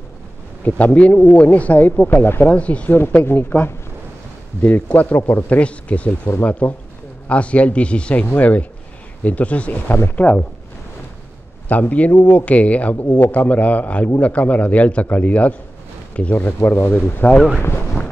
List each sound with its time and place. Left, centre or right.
0.7 s a man's voice: left
2.9 s a man's voice: left
11.7 s a man's voice: left